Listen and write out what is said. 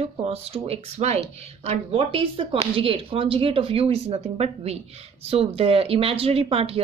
Cos 2xy. And what is the conjugate? Conjugate of u is nothing but v. So the imaginary part here.